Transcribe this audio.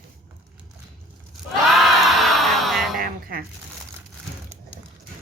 งาดำค่ะ